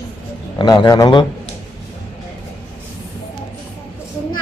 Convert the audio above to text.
Mana tengok nombor?